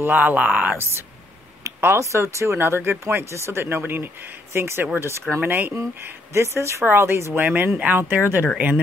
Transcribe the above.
Lalas. Also, too, another good point, just so that nobody thinks that we're discriminating. This is for all these women out there that are in the